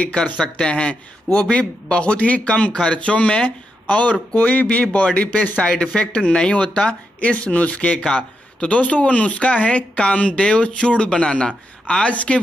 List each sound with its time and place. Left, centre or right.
0.0 s speech: left